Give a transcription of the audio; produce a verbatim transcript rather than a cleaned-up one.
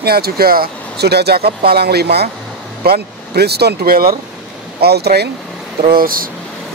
Juga sudah cakep, palang lima, ban Bridgestone Dueler all terrain, terus.